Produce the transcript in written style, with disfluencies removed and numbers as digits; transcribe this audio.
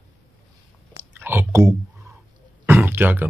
आपको क्या करना।